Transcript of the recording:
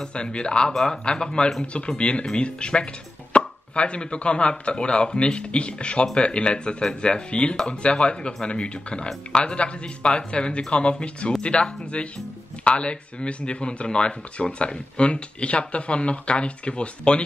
Sein wird, aber einfach mal, um zu probieren, wie es schmeckt. Falls ihr mitbekommen habt oder auch nicht, ich shoppe in letzter Zeit sehr viel und sehr häufig auf meinem YouTube-Kanal. Also dachte sich Spark 7, sie kommen auf mich zu. Sie dachten sich, Alex, wir müssen dir von unserer neuen Funktion zeigen. Und ich habe davon noch gar nichts gewusst. Und ich